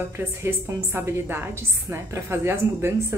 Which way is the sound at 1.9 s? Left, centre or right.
Right.